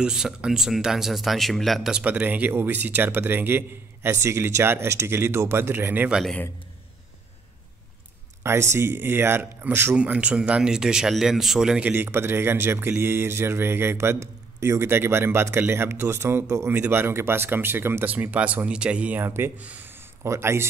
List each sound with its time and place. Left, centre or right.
0.0 s speech: centre
1.9 s speech: centre
8.5 s speech: right
9.9 s speech: centre
11.8 s speech: right
16.7 s speech: right
19.2 s speech: right
19.5 s speech: centre; by 20.6 s right